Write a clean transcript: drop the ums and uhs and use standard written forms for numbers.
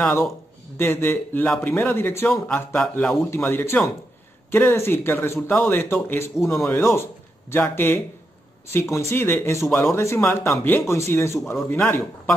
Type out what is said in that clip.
Desde la primera dirección hasta la última dirección. Quiere decir que el resultado de esto es 192, ya que si coincide en su valor decimal, también coincide en su valor binario.